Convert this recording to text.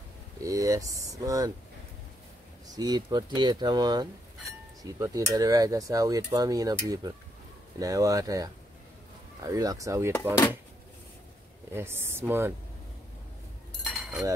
Yes, man. Sweet potato, man. Sweet potato the right, that's how wait for me, you know, people. In the water, yeah. I relax and wait for me. Yes, man. And we